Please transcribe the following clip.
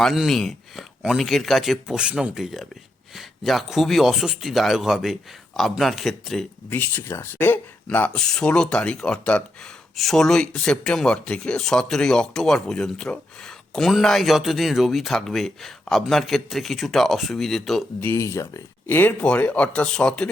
নিয়ে অনেকের কাছে প্রশ্ন উঠে যাবে, যা খুবই অস্বস্তিদায়ক হবে আপনার ক্ষেত্রে বৃশ্চিক রাশি। না 16 তারিখ অর্থাৎ 16ই সেপ্টেম্বর থেকে 17ই অক্টোবর পর্যন্ত কন্যায় যতদিন রবি থাকবে আপনার ক্ষেত্রে কিছুটা অসুবিধে তো দিয়েই যাবে। এরপরে অর্থাৎ 17